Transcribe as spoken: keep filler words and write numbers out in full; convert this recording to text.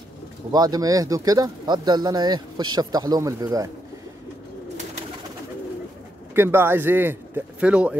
وبعد ما يهدوا كده هبدا اللي أنا إيه أخش افتح لهم البيبان. ممكن بقى عايز إيه تقفله.